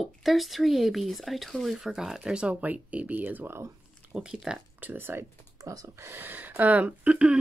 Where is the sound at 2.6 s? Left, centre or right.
Right.